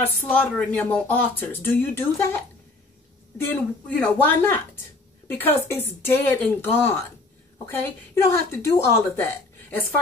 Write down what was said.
Slaughtering them on altars. Do you do that? Then, you know, why not? Because it's dead and gone. Okay? You don't have to do all of that. As far